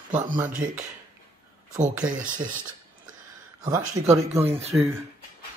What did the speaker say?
Blackmagic 4K Assist. I've actually got it going through.